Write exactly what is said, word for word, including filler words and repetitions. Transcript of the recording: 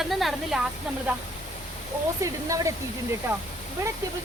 നടന്ന് നടന്ന് ലാസ്റ്റ് നമ്മളിതാ ഓസ് ഇടുന്നവിടെ എത്തിയിട്ടുണ്ട് കേട്ടോ. ഇവിടെ എത്തിയപ്പോൾ.